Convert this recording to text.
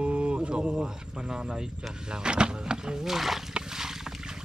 ជុំ ប៉ុណ្ណាណៃ ចាន់ឡើងលើ អូ។